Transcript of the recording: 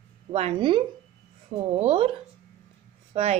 1 4 5.